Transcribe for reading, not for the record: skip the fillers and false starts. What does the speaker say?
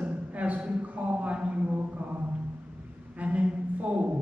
As we call on you, O God, and enfold.